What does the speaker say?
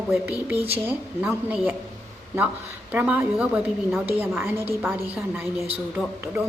ပွဲပြီးပြီးချင်းနောက်2ရက်နော်ပထမရွေးကောက်ပွဲပြီးပြီးနောက်တစ်ရက်မှာ NLD ပါတီကနိုင်တယ်ဆိုတော့တော်တော်။